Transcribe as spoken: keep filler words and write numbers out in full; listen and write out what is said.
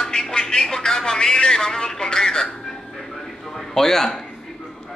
Cinco y cinco cada familia y vámonos con risa. Oiga.